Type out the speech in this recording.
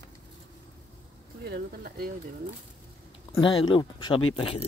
না, এগুলো সবই পাখিয়ে।